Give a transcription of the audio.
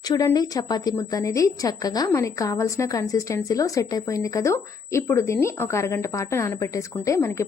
చూడండి, చపాతీ ముద్ద అనేది చక్కగా మనకి కావాల్సిన కన్సిస్టెన్సీలో సెట్ అయిపోయింది కదా. ఇప్పుడు దీన్ని ఒక అరగంట పాటు నానబెట్టేసుకుంటే మనకి